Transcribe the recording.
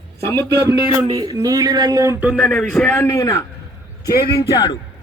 సముద్రపు నీరు నీలిరంగు ఉంటుందనే విషయాన్ని ఈయన ఛేదించాడు.